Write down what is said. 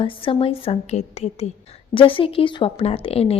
रहस्यमय संकेत देते, जसे की स्वप्नात येणे.